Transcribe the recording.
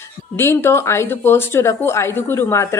దీంతో 5 పోస్టులకు 5గురు మాత్రమే.